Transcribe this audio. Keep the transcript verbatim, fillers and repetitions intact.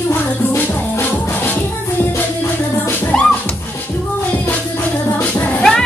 You wanna go back?